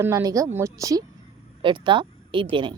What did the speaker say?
ನಾನೀಗ ಮುಚ್ಚಿ ಇಡ್ತಾ ಇದ್ದೇನೆ.